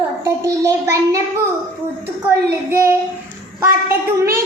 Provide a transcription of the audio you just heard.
தோட்டத்திலே வண்ணப்பூ பூத்து கொள்ளுது, பார்த்ததுமே.